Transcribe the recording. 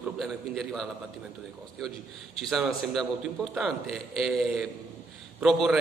Problema e quindi arrivare all'abbattimento dei costi. Oggi ci sarà un'assemblea molto importante e proporremo.